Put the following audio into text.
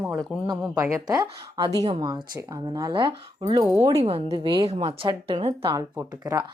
அவளுக்கு இன்னமும் பயத்தை அதிகமாச்சு. அதனால் உள்ளே ஓடி வந்து வேகமாக சட்டுன்னு தாழ் போட்டுக்கிறா.